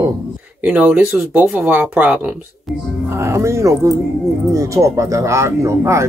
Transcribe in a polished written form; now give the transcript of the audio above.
You know, this was both of our problems. I mean, you know, we ain't talk about that. All right.